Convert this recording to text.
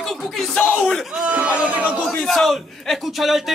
Con Cookin Soul. Anoté con Cookin Soul. Escúchalo al.